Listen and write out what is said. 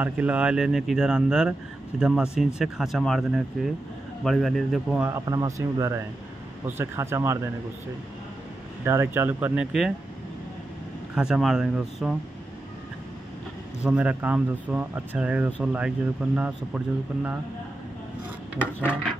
के लगा लेने के इधर अंदर सीधा मशीन से खांचा मार देने के। बड़ी वाली देखो अपना मशीन उधर है, उससे खांचा मार देने को, उससे डायरेक्ट चालू करने के खांचा मार देंगे दोस्तों। दोस्तों मेरा काम दोस्तों अच्छा रहेगा दोस्तों, लाइक जरूर करना, सपोर्ट जरूर करना दोस्तों।